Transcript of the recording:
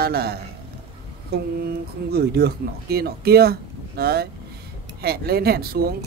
Là không gửi được nọ kia nọ kia. Đấy, hẹn lên hẹn xuống.